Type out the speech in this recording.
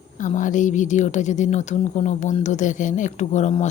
আমার এই ভিডিওটা যদি নতুন কোনো বন্ধু দেখেন, একটু গরম।